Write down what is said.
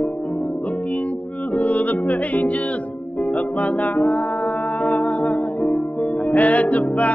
Looking through the pages of my life, I had to find.